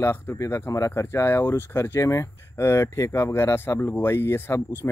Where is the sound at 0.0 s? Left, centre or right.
Left.